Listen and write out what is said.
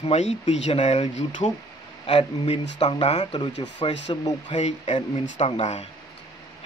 ថ្មីពី Channel YouTube Admin Standard ក៏ដូចជា Facebook Page Admin Standard។